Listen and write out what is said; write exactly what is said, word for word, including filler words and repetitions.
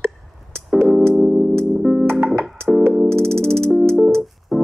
(no speech)